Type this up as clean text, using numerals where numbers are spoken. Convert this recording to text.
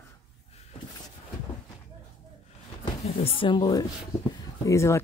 You have to assemble it. These are like